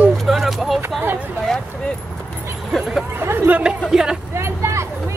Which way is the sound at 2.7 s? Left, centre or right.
Centre.